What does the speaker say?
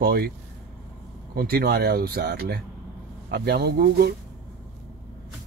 Poi continuare ad usarle. Abbiamo Google.